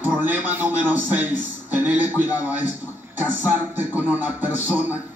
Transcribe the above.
Problema número 6, tenerle cuidado a esto. Casarte con una persona.